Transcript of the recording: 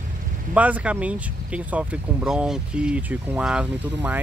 Basicamente, quem sofre com bronquite, com asma e tudo mais,